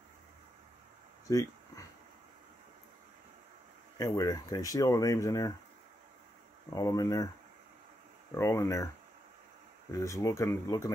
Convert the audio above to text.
See? And wait, can you see all the names in there? All of them in there? They're all in there. They're just looking.